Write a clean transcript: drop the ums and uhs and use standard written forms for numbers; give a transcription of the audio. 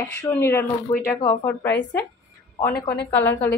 199 টাকা অফার প্রাইসে। অনেক অনেক কালার।